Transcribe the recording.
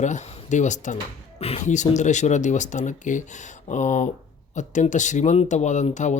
ದೇವಸ್ಥಾನ. ಈ ಸುಂದರೇಶ್ವರ ದೇವಸ್ಥಾನಕ್ಕೆ ಅತ್ಯಂತ ಶ್ರೀಮಂತವಾದಂಥ.